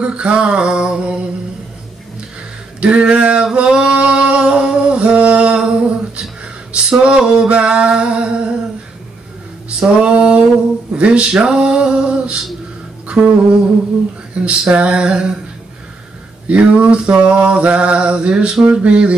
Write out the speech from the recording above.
Come? Did it ever hurt so bad, so vicious, cruel and sad? You thought that this would be the